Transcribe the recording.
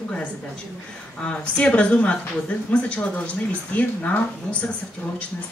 Другая задача. Все образуемые отходы мы сначала должны вести на мусоросортировочные.